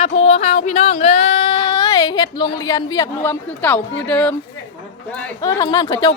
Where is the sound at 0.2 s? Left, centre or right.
Left; by 4.4 s centre.